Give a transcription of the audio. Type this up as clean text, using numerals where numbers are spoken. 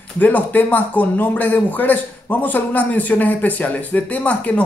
De los temas con nombres de mujeres, vamos a algunas menciones especiales de temas que nos